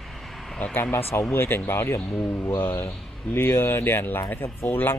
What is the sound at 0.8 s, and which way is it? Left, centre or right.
Speech, left.